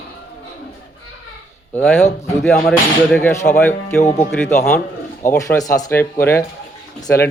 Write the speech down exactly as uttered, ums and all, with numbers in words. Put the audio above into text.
তো যাই হোক, যদি আমার এই ভিডিও দেখে সবাই কেউ উপকৃত হন, অবশ্যই সাবস্ক্রাইব করে চ্যানেল।